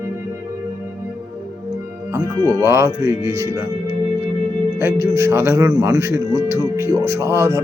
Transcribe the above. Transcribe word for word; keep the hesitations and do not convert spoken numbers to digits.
আমি খুব অবাক হয়ে গিয়েছিলাম, একজন সাধারণ মানুষের মধ্যেও কি অসাধারণ।